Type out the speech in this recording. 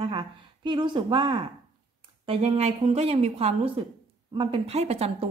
นะคะ พี่รู้สึกว่า แต่ยังไงคุณก็ยังมีความรู้สึกมันเป็นไพ่ประจำตัว